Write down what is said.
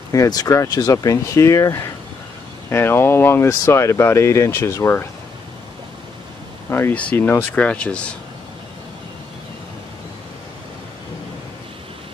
We had scratches up in here and all along this side, about 8 inches worth. Now you see no scratches.